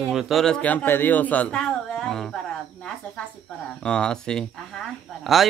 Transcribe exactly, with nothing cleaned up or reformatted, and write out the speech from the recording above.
Suscriptores que han pedido sal. Listado, ¿verdad? Ah. Y para, me hace fácil para... Ah, sí. Ajá, para... Hay